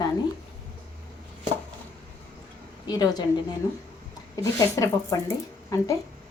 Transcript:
కానీ ఈరోజండి నేను ఇది పెసరపప్పు అండి. అంటే